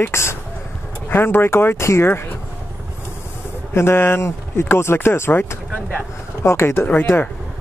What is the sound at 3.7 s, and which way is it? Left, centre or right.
Speech, left.